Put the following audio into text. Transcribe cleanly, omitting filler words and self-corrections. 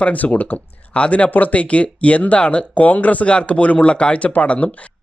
കൊടുക്കും. അതിനപ്പുറത്തേക്ക് എന്താണ് കോൺഗ്രസ്സുകാർക്ക് പോലുമുള്ള കാഴ്ചപ്പാടെന്നും.